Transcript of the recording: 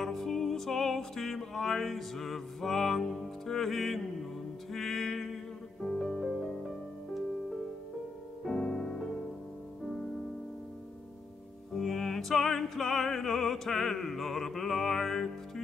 Barfuß auf dem Eise wankte hin und her. Und sein kleiner Teller bleibt.